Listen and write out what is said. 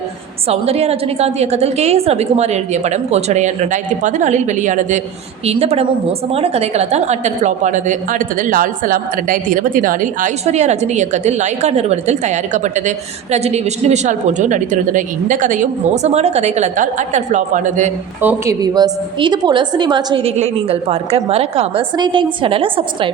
சௌந்தர்யா ரஜினிகாந்த் இயக்கத்தில் KS Ravikumar எழுதிய படம் கோச்சடையான் 2014இல் வெளியானது. இந்த படமும் மோசமான கதைக்களத்தால் அட்டர் ஃபிளாப் ஆனது. அடுத்தது லால் சலாம் 2024இல் ஐஸ்வர்யா ரஜினி இயக்கத்தில் லைகா நிறுவனத்தில் தயாரிக்கப்பட்டது. ரஜினி, விஷ்ணு விஷால் போன்றோர் நடித்திருந்தனர். இந்த கதையும் மோசமான கதைக்களத்தால் அட்டர் ஃபிளாப் ஆனது. ஓகே வீவர்ஸ், இது போல சினிமா செய்திகளை நீங்கள் பார்க்க மறக்காம சினி டைம்ஸ் சேனலை சப்ஸ்கிரைப்.